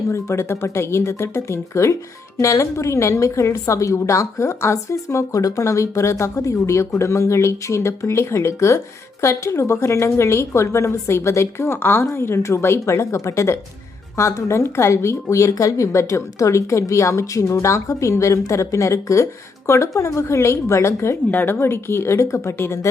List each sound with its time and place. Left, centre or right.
0.1 s a woman's voice: left
21.2 s a woman's voice: left